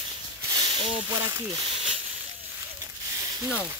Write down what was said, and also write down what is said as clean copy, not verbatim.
O por aquí. No.